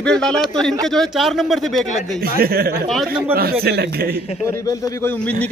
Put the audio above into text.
Rebel डाला तो इनके जो है 4 नंबर से बैक लग गई, 5 नंबर से बैक लग गई। तो रिबेल से भी कोई उम्मीद नहीं।